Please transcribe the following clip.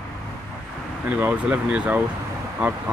Anyway, I was 11 years old. I